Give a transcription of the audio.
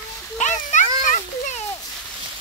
Ich mag das nicht.